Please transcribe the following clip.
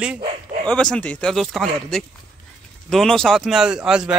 ओए बसंती, तेरा दोस्त कहाँ जा रहा है? देख दोनों साथ में आज।